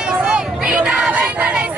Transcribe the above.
பீட்டாவை தடை.